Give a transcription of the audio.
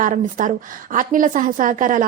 ప్రారంభిస్తారు. ఆత్మీయుల సహకారాలు.